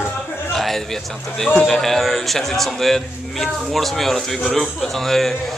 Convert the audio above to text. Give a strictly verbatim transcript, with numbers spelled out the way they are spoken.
Nej, det vet jag inte. Det är inte det här, det känns inte som det är mitt mål som gör att vi går upp, utan det är